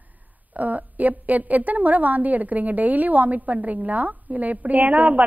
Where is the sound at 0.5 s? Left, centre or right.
Right.